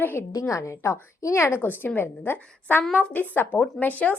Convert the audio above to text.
Heading ആണ് കേട്ടോ. ഇനിയാണ് ക്വസ്റ്റ്യൻ വരുന്നത്. Some of this support measures.